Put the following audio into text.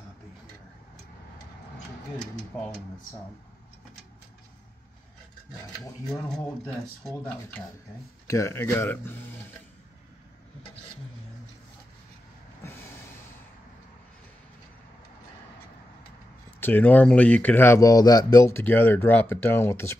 Copy here. Which is good, it didn't fall in the sump. Now, you want to hold this, hold that with that, okay? Okay, I got it. So normally you could have all that built together, drop it down with the